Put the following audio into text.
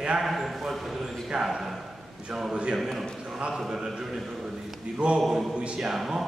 È anche un po' il padrone di casa, diciamo così, almeno se non altro per ragioni proprio di luogo in cui siamo.